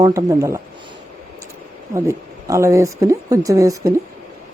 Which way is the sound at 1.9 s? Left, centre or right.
Centre.